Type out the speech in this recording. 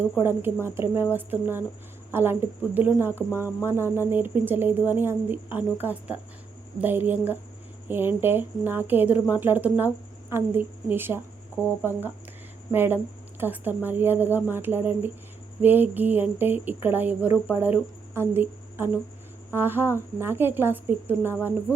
చదువుకోవడానికి మాత్రమే వస్తున్నాను. అలాంటి బుద్ధులు నాకు మా అమ్మ నాన్న నేర్పించలేదు అని అంది అను కాస్త ధైర్యంగా. ఏంటే నాకే ఎదురు మాట్లాడుతున్నావు అంది నిషా కోపంగా. మేడం కాస్త మర్యాదగా మాట్లాడండి. వే గీ అంటే ఇక్కడ ఎవరూ పడరు అంది అను. ఆహా, నాకే క్లాస్ పీకుతున్నావా నువ్వు?